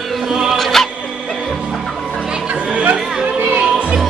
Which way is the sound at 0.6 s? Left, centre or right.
Centre.